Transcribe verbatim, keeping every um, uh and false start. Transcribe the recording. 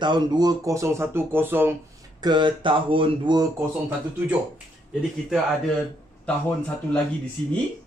Tahun dua kosong satu kosong ke tahun dua kosong satu tujuh. Jadi kita ada tahun satu lagi di sini.